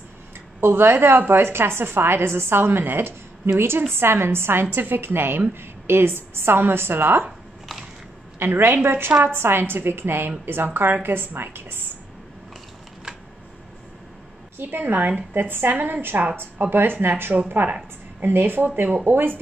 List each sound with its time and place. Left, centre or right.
0.6 s a woman's voice: right
1.5 s a woman's voice: right
8.4 s a woman's voice: right
14.6 s a woman's voice: right
17.3 s speech: centre
18.2 s a woman's voice: right